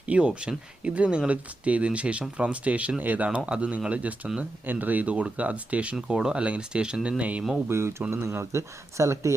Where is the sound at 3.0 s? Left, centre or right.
Right.